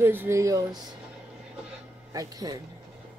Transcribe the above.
His videos I can.